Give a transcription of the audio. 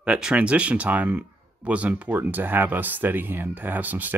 That transition time was important to have a steady hand, to have some